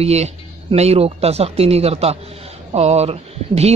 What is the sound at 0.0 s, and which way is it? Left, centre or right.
Speech, right.